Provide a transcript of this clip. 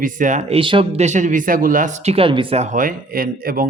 Visa, এইসব দেশের ভিসাগুলা sticker visa হয় এবং।